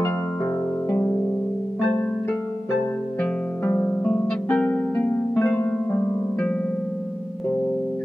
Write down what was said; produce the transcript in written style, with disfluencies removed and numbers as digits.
(no speech)